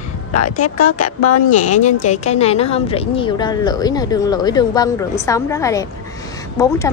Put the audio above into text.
Loại thép có carbon nhẹ nha anh chị. Cây này nó không rỉ nhiều đâu, lưỡi nè, đường lưỡi, đường vân, rượng sống rất là đẹp. 400.